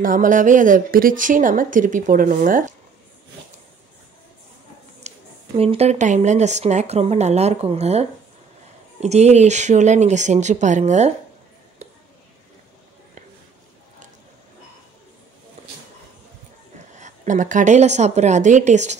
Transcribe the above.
நாமளாகவே அதை பிரித்து நம்ம திருப்பி போடணுங்க. வின்டர் டைமில் இந்த ஸ்நாக் ரொம்ப நல்லாயிருக்குங்க. இதே ரேஷியோவில் நீங்கள் செஞ்சு பாருங்கள். நம்ம கடையில் சாப்பிட்ற அதே டேஸ்ட்.